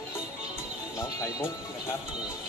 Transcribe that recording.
น้องไข่มุกนะครับ